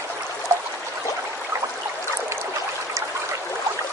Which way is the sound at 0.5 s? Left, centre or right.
Right.